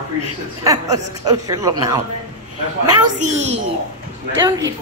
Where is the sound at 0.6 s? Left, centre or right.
Centre.